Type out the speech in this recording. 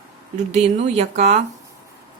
Людину, яка.